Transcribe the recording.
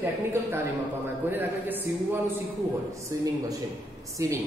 Technical તાલીમ આપવામાં આવે. કોઈને દાખલા કે સીવવાનું શીખવું હોય, સ્વિમિંગ મશીન, સીવિંગ.